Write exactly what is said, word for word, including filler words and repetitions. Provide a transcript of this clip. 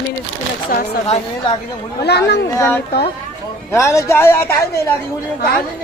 Minutes pinagsasabi. Kanin, lagi nang huli. Wala nang ganito? Nananadya tayo eh, laging huli yung kanin.